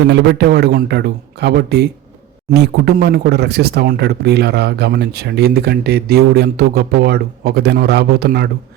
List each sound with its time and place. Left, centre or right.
0.0 s speech: right